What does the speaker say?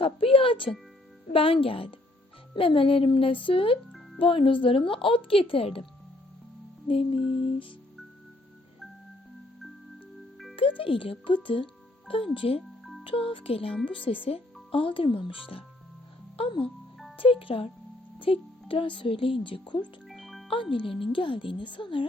Kapıyı açın. Ben geldim. Memelerimle süt, boynuzlarımla ot getirdim, demiş. Gıdı ile Bıdı önce tuhaf gelen bu sese aldırmamışlar. Ama tekrar tekrar söyleyince kurt annelerinin geldiğini sanarak.